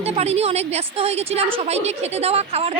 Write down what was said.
পারিনি, অনেক ব্যস্ত হয়ে গেছিলাম সবাইকে খেতে দেওয়া, খাবার।